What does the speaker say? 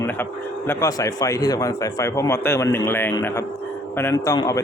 นะครับ แล้วก็สายไฟที่สำคัญสายไฟเพราะมอเตอร์มันหนึ่งแรงนะครับ เพราะฉะนั้นต้องเอาไป